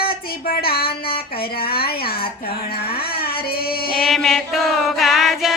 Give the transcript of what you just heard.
ચીબડાના કરાયા થણા રે. એ મેં તો ગાજર.